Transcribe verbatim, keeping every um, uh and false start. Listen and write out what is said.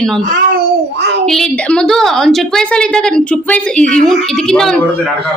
ಇನ್ನೊಂದು. ಇಲ್ಲಿ ಇದ್ದ- ಮುದ್ದು, ಒಂದ್ ಚಿಕ್ಕ ವಯಸ್ಸಲ್ಲಿ ಇದ್ದಾಗ, ಚಿಕ್ಕ ವಯಸ್ಸು ಇವ್ನ್ ಇದಕ್ಕಿಂತ ಒಂದು. ಬರುತ್ತೆ ನಾಟಕ.